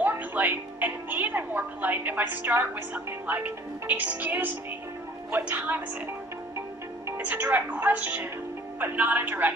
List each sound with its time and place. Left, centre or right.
0.0 s music: right
3.1 s speech: right
7.2 s speech: right